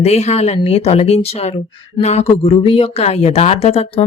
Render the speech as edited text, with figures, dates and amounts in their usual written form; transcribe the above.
సందేహాలన్నీ తొలగించారు. నాకు గురువు యొక్క యథార్థతత్వం.